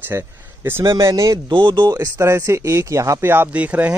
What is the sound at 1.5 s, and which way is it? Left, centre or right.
Speech, right.